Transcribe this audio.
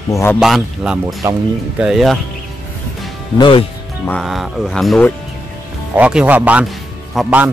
Mùa hoa ban là một trong những cái nơi mà ở Hà Nội có cái hoa ban. Hoa ban.